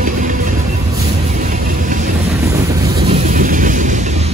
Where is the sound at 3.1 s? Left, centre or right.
Right.